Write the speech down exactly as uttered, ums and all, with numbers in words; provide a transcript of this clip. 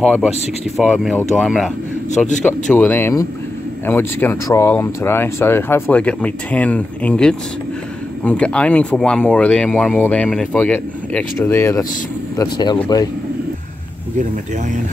High by sixty-five mil diameter. So I've just got two of them, and we're just gonna trial them today. So hopefully I get me ten ingots. I'm aiming for one more of them, one more of them, and if I get extra there, that's, that's how it'll be. We'll get a medallion.